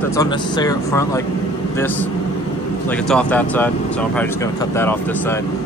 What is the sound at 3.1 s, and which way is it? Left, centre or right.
Speech, centre.